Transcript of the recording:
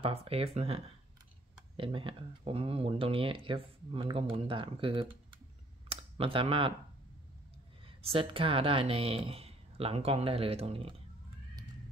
ปรับ F นะฮะ เห็นไหมฮะ ผมหมุนตรงนี้ F มันก็หมุนตาม คือ มันสามารถ เซตค่าได้ในหลังกล้องได้เลยตรงนี้